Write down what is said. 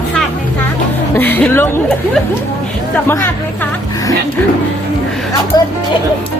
ภาษณ์ไหมคะ ลุง สัมภาษณ์ไหมคะ เอาเพิ่น